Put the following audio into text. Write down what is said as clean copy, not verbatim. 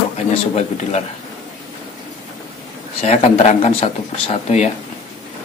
Makanya Sobat Bediler, saya akan terangkan satu persatu ya.